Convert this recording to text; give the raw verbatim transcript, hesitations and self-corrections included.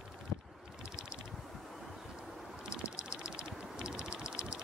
(no speech)